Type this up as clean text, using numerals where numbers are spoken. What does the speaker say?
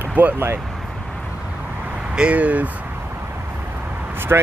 But like, is